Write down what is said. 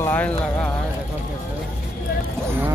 Line लगा है, देखो कैसे।